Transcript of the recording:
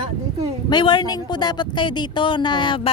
Dito eh. May warning po dapat kayo dito na.